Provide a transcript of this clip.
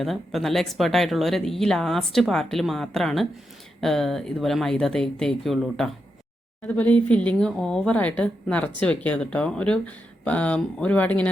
അപ്പം നല്ല എക്സ്പേർട്ടായിട്ടുള്ളവർ ഈ ലാസ്റ്റ് പാർട്ടിൽ മാത്രമാണ് ഇതുപോലെ മൈദ തേക്കുള്ളൂ കേട്ടോ. അതുപോലെ ഈ ഫില്ലിങ് ഓവറായിട്ട് നിറച്ച് വെക്കരുത് കേട്ടോ. ഒരുപാടിങ്ങനെ.